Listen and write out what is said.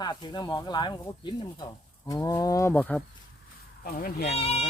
ถ้าถึงน้ำหมอกก็หลายมันก็บ่กินยามมื้อเช้า อ๋อบ่ครับ ต้องให้มันแห้ง